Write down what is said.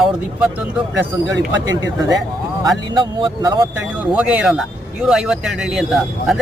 ಅವ್ರದ್ದು 21 ಪ್ಲಸ್ 1 7 28 ಇರ್ತದೆ. ಅಲ್ಲಿ ಇನ್ನೂ 30-40 ಹಳ್ಳಿಯವ್ರು ಹೋಗೇ ಇರಲ್ಲ. ಇವರು 52 ಹಳ್ಳಿ ಅಂತ ಅಂದ್ರೆ.